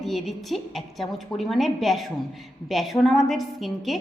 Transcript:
দিয়ে দিচ্ছি 1 চামচ পরিমাণে বেসন। বেসন আমাদের স্কিনকে